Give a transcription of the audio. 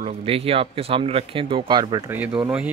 लोग देखिए आपके सामने रखे हैं दो कार्बोरेटर, ये दोनों ही।